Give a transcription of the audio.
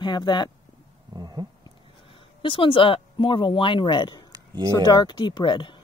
Have that. This one's more of a wine red. Yeah. So dark, deep red.